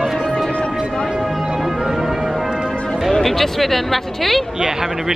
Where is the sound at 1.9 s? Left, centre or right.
Centre.